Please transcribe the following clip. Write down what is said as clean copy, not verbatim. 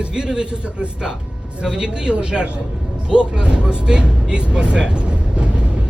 Віру в Ісуса Христа, завдяки Його жертві, Бог нас простить і спасе.